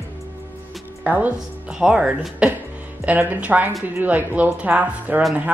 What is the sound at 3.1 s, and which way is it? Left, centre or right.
Speech, right.